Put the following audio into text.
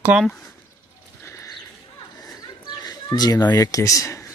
Ком. Діно якийсь.